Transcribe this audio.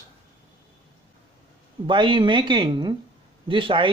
By making this